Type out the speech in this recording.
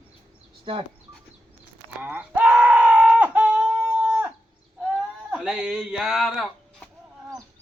Start. હા. અલે એ યાર.